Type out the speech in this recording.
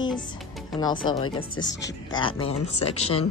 And also, I guess this Batman section.